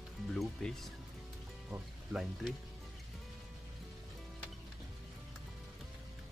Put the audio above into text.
Blue base of line tree.